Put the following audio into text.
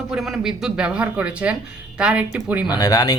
পরিমাণে বিদ্যুৎ ব্যবহার করেছেন তার একটি পরিমাণ। মানে রানিং।